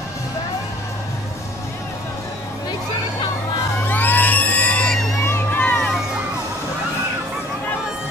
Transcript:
Make sure to count loud.